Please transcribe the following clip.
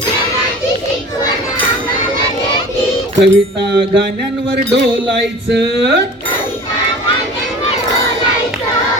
कविता गाण्यांवर डोलायचं.